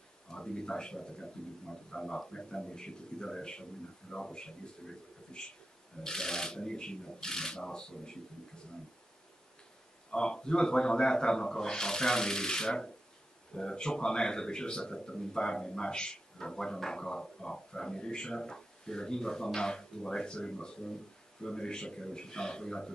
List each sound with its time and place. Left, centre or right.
0.3 s speech: centre
10.1 s speech: centre